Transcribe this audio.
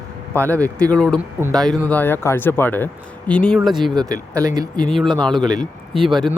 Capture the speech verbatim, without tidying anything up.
പല വ്യക്തികളോടും ഉണ്ടായിരുന്നതായ കാഴ്ചപ്പാട് ഇനിയുള്ള ജീവിതത്തിൽ അല്ലെങ്കിൽ ഇനിയുള്ള നാളുകളിൽ ഈ വരുന്ന.